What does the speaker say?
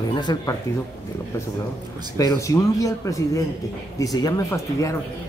Morena es el partido de López Obrador. Pero si un día el presidente dice, ya me fastidiaron,